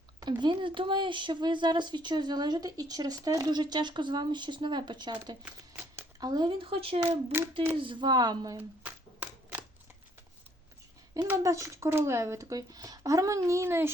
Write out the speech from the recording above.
Він думає, що ви зараз від чогось залежите, і через те дуже тяжко з вами щось нове почати. Але він хоче бути з вами. Він вас бачить королевою, такою гармонійною.